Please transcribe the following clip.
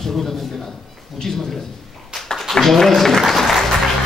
Absolutamente nada. Muchísimas gracias. Muchas gracias.